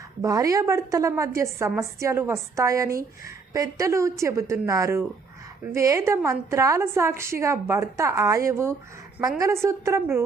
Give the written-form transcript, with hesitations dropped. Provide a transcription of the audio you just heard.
భార్యాభర్తల మధ్య సమస్యలు వస్తాయని పెద్దలు చెబుతున్నారు. వేద మంత్రాల సాక్షిగా భర్త ఆయువు మంగళసూత్రం.